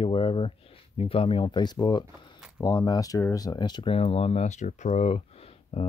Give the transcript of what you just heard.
Wherever. You can find me on Facebook, Lawn Masters, Instagram, Lawn Master Pro.